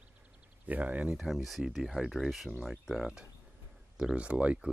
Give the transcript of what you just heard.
Yeah, anytime you see dehydration like that, there's likely